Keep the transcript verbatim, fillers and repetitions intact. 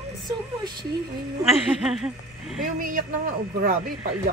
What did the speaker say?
So mushy. May umiiyak na nga. Oh, grabe, paiyak.